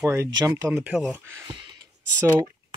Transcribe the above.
Before I jumped on the pillow. So.